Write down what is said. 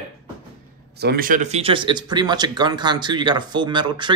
So let me show you the features. It's pretty much a GunCon 2. You got a full metal trigger.